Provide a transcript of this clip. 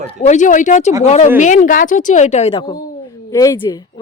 ওই যে ওইটা হচ্ছে বড় মেন গাছ হচ্ছে ওইটা, ওই দেখো এই যে।